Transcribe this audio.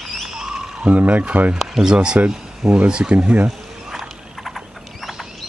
And the magpie, as I said, or as you can hear,